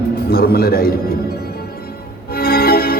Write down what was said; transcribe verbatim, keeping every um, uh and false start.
നിർമ്മലരായിരിപ്പിൻ.